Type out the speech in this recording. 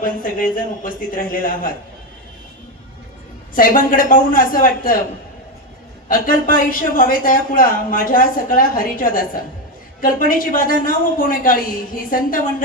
आपण सगळेजण उपस्थित राहिलेला आहात. साहेबांकडे पाहून असं वाटतं, अकल्प आयुष्य व्हावे तया कुळा, माझ्या सकळा हरीच्या दासा, कल्पनेची बाधा न हो कोणे काळी, ही संत मंडळी.